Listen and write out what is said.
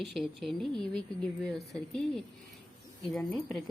Share చేయండి. ఈ week give వచ్చేసరికి ఇదండి. ప్రతి